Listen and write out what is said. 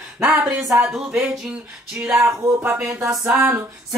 Na brisa do verdinho, tira a roupa, vem dançando.